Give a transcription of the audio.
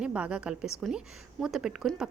బాగా కలిపేసుకొని మూత పెట్టుకొని.